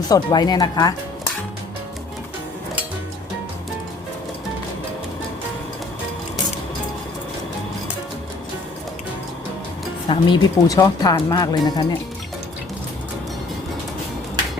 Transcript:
สดไว้เนี่ยนะคะ สามีพี่ปูชอบทานมากเลยนะคะเนี่ย